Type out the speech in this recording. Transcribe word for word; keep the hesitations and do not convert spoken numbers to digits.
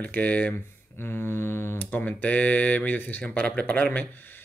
El que mmm, comenté mi decisión para prepararme.